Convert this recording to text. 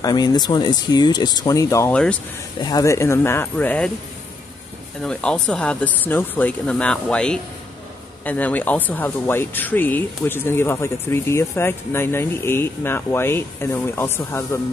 I mean, this one is huge. It's $20. They have it in a matte red. And then we also have the snowflake in the matte white. And then we also have the white tree, which is going to give off like a 3D effect, $9.98, matte white. And then we also have the